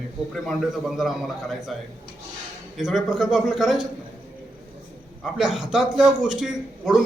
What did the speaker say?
कोपरे मांडवेचा बंधारा आम्हाला करायचा आहे. हे सगळे प्रकल्प आपल्याला करायचेच नाही. आपल्या हातातल्या गोष्टी ओढून.